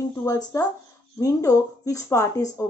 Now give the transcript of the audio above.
Towards the window, which part is open.